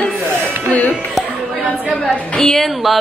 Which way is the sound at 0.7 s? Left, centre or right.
Left.